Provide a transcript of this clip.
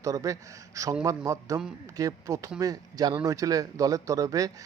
তরফে সংবাদ মাধ্যমকে প্রথমে জানানো হয়েছিল দলের তরফে।